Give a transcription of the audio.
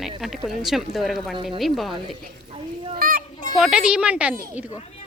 అంటే కొంచెం దూరగా పండింది, బాగుంది. ఫోటో తీయమంటుంది, ఇదిగో.